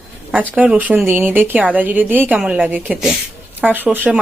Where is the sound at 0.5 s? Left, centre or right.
Right.